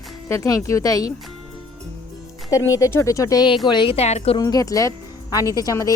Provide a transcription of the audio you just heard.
तर thank you ताई. तर मी इथे छोटे छोटे गोळे तयार करून घेतलेत आणि त्याच्यामध्ये.